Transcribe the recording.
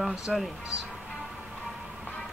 Settings.